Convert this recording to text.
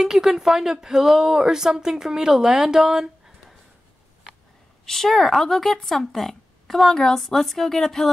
Think you can find a pillow or something for me to land on? Sure, I'll go get something. Come on, girls, let's go get a pillow.